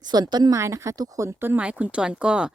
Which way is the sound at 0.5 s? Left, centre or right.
Right.